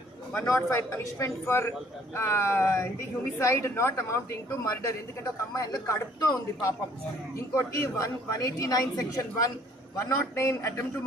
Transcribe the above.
105 punishment for ఇది homicide not amounting to murder. ఎందుకంటే ఒక అమ్మాయి అందులో కడుపుతో ఉంది పాపం. ఇంకోటి 189 section 1, 109 attempt.